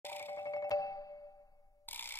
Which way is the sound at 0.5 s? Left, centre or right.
Left.